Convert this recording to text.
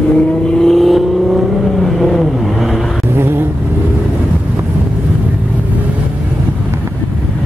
(no speech)